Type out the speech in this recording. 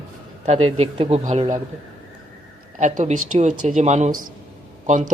তাদের দেখতে খুব ভালো লাগবে। এত বৃষ্টি হচ্ছে যে মানুষ।